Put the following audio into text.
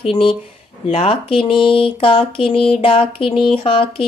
Lakini काकिनी Dakini हाकिनी।